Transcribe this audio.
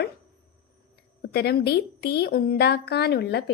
ഉത്തരം ഡി, തീ ഉണ്ടാക്കാനുള്ള.